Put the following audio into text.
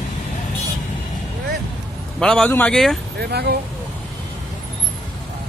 बाळा, बाजू मागे ये.